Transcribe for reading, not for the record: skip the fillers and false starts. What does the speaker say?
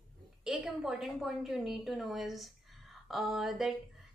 एक important point you need to know is that.